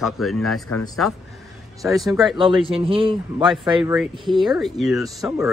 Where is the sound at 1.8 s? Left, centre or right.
Centre.